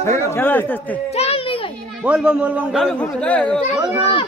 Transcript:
चलो आस्ते आस्ते। बोल बम बोल बम।